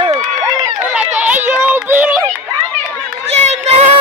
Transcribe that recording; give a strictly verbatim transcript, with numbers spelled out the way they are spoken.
Like the eight-year-old beat him? Yeah, no!